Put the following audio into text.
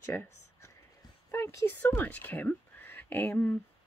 Thank you so much, Kim.